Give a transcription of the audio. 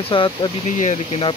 साथ अभी नहीं है, लेकिन आप।